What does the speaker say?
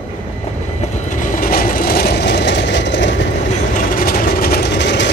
(no speech)